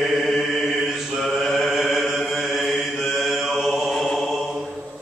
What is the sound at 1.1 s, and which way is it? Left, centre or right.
Mantra, centre.